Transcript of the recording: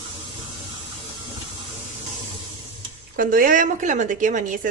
Cuando ya veamos que la mantequilla de maní está